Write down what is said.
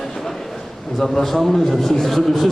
Zapraszamy, żeby wszyscy.